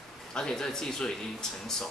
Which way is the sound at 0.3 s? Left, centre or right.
Centre.